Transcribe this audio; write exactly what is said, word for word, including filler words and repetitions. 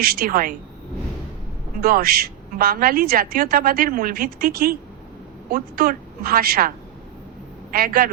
সৃষ্টি হয়। দশ। বাঙালি জাতীয়তাবাদের মূলভিত্তি কি? উত্তর, ভাষা। এগারো।